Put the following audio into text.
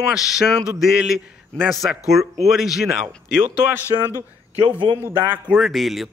Achando dele nessa cor original? Eu tô achando que eu vou mudar a cor dele.